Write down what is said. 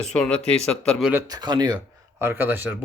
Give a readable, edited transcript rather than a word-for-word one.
Sonra tesisatlar böyle tıkanıyor arkadaşlar.